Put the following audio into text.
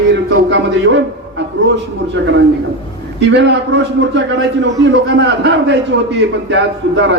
चौकामध्ये येऊन आक्रोश मोर्चा करायला निघाला. ती वेळ आक्रोश मोर्चा करायची नव्हती, लोकांना आधार द्यायची होती, पण त्यात सुद्धा.